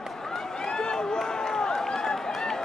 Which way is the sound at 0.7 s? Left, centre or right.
Left.